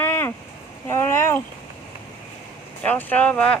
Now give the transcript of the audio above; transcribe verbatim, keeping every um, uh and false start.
เร็วเร็ว เจ้าโซบะ